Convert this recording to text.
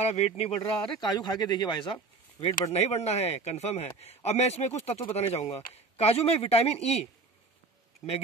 Wait नहीं बढ़ रहा। अरे काजू खा के देखिए भाई साहब, वेट बढ़ना ही बढ़ना है, कंफर्म है। अब मैं इसमें कुछ तत्व बताना चाहूंगा। काजू में विटामिन ई,